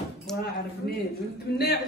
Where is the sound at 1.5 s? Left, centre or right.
Left.